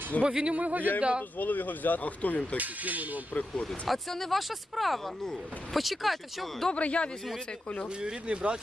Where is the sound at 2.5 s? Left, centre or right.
Right.